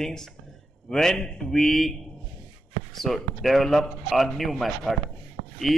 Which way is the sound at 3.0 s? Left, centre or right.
Centre.